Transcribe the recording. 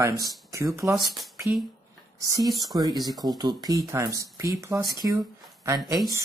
Times Q plus P, C square is equal to P times P plus Q, and A.